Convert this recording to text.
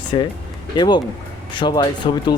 এবং সবাই ছবি তুল।